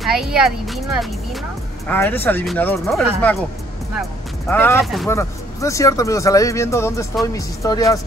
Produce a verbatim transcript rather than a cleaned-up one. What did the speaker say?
Ahí adivino, adivino. Ah, eres adivinador, ¿no? Eres Ah. mago. Mago. Ah, pues bueno, pues no es cierto, amigos, a la vi viendo dónde estoy, mis historias.